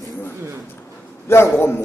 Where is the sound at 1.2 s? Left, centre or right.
Left.